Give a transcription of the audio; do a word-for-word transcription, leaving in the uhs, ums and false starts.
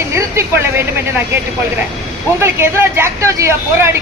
நிறுத்திக் கொள்ள வேண்டும் என்று நான் கேட்டுக்கொள்கிறேன். உங்களுக்கு எதிராக ஜாக்டோஜியோ போராடி.